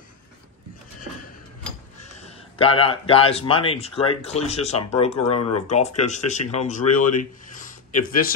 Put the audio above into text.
Guys, my name's Greg Klesius. I'm broker owner of Gulf Coast Fishing Homes Realty. If this